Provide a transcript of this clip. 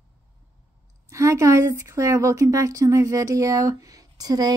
Hi guys, it's Claire. Welcome back to my video. Today